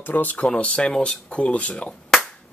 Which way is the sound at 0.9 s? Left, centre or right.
Centre.